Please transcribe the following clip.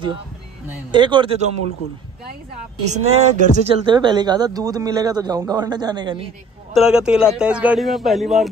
नहीं, एक और दे दो अमूल कूल। इसने घर से चलते हुए पहले कहा था दूध मिलेगा तो जाऊंगा वरना जाने का नहीं। तरह का तेल आता है इस गाड़ी में, पहली बार।